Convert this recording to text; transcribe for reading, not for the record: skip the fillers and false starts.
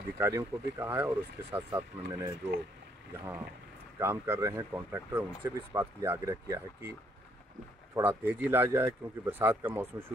अधिकारियों को भी कहा है और उसके साथ साथ में मैंने जो यहाँ काम कर रहे हैं कॉन्ट्रैक्टर, उनसे भी इस बात के लिए आग्रह किया है कि थोड़ा तेज़ी लाई जाए, क्योंकि बरसात का मौसम शुरू।